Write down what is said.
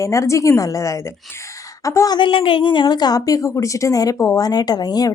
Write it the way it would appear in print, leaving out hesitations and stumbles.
എനർജിക്കും നല്ലതായത്. അപ്പോൾ അതെല്ലാം കഴിഞ്ഞ് ഞങ്ങൾ കാപ്പിയൊക്കെ കുടിച്ചിട്ട് നേരെ പോകാനായിട്ട് ഇറങ്ങി.